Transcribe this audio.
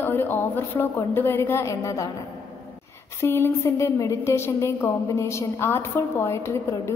ഒരു ഓവർഫ്ലോ കൊണ്ടുവരിക എന്നതാണ്. ഫീലിങ്സിന്റെയും മെഡിറ്റേഷന്റെയും combination artful poetry produce.